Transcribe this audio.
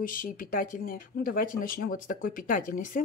питательные. Ну, давайте начнем вот с такой питательной сыворотки.